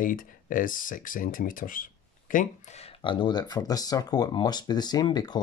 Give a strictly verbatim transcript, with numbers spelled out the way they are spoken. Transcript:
Is six centimetres. Okay, I know that for this circle it must be the same because